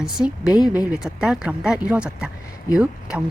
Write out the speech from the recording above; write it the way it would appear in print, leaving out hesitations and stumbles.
씩 매일매일 외쳤다. 그럼 다 이루어졌다. 6.